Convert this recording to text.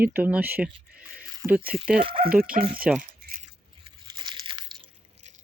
То вона ще доцвіте до кінця.